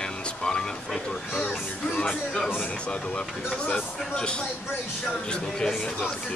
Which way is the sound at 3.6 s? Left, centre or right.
Centre.